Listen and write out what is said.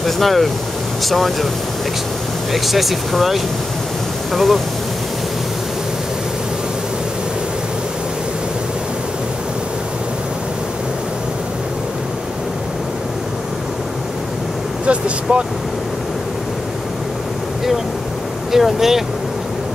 There's no signs of excessive corrosion. Have a look. Just a spot here and there.